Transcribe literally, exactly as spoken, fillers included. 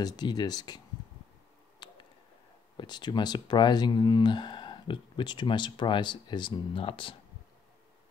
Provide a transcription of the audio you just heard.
S D disk, which to my surprising, which to my surprise is not.